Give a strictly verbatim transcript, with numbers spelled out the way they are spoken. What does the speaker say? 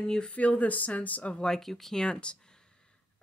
And you feel this sense of like you can't